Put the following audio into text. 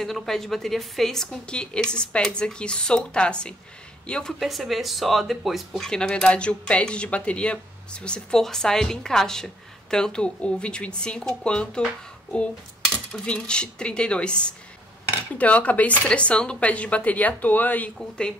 No pad de bateria fez com que esses pads aqui soltassem. E eu fui perceber só depois, porque na verdade o pad de bateria, se você forçar, ele encaixa. Tanto o 2025 quanto o 2032. Então eu acabei estressando o pad de bateria à toa e com o tempo